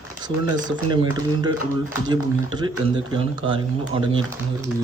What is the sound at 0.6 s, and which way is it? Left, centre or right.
Speech, centre.